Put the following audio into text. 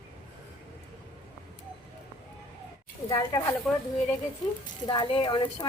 ডালটা ভালো করে ধুয়ে রেখেছি। ডালে অনেক সময়।